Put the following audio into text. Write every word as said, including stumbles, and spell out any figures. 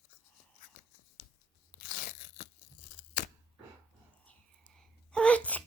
Evet.